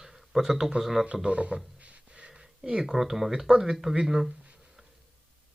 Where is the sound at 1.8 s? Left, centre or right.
Right.